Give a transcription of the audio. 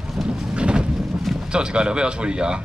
做一个就欲处理啊。